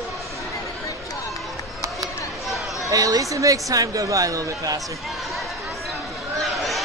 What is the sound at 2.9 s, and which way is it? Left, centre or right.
Speech, right.